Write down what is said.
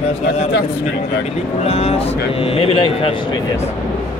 Like a touch screen, like películas. Okay. Maybe like touch screen, yes.